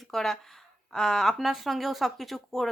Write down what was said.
করা, আপনার সঙ্গেও সব কিছু।